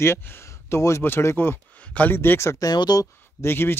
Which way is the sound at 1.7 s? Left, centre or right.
Left.